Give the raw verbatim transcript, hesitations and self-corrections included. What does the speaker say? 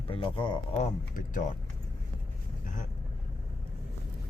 แล้วเราก็อ้อมไปจอด นะฮะ